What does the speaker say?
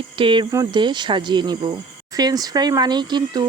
ট্রের মধ্যে সাজিয়ে নিব। ফ্রেঞ্চ ফ্রাই মানেই কিন্তু